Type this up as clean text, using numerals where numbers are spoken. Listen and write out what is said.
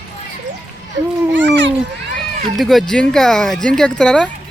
ఇదిగో జింక, జింక ఎక్కుతున్నారా?